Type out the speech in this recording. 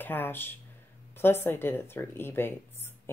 cash, plus I did it through Ebates.